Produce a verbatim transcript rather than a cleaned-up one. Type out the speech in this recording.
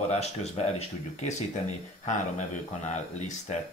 Közben el is tudjuk készíteni, három evőkanál lisztet.